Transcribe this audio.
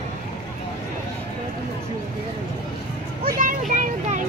उधर उधर उधर।